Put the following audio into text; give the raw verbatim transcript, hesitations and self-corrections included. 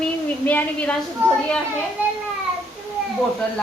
मी मी आणि विरांश घरी आहे. बोटल.